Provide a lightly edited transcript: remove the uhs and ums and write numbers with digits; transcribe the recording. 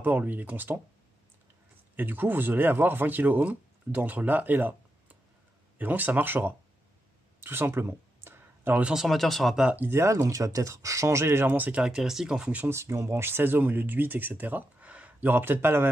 Rapport, lui, il est constant. Et du coup, vous allez avoir 20 kOhm d'entre là et là. Et donc, ça marchera. Tout simplement. Alors, le transformateur ne sera pas idéal, donc tu vas peut-être changer légèrement ses caractéristiques en fonction de si on branche 16 ohms au lieu de 8, etc. Il n'y aura peut-être pas la même